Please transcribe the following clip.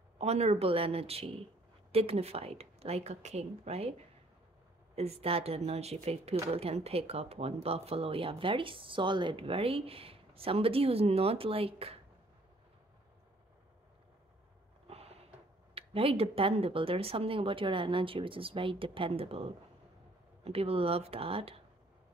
Honorable energy, dignified, like a king, right? Is that energy people can pick up on. Buffalo, yeah, very solid, very somebody who's not like, very dependable. There is something about your energy which is very dependable, and people love that.